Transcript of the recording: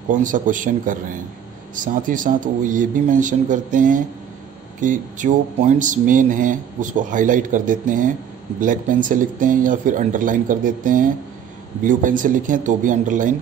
कौन सा क्वेश्चन कर रहे हैं। साथ ही साथ वो ये भी मेंशन करते हैं कि जो पॉइंट्स मेन हैं उसको हाईलाइट कर देते हैं, ब्लैक पेन से लिखते हैं या फिर अंडरलाइन कर देते हैं, ब्लू पेन से लिखें तो भी अंडरलाइन।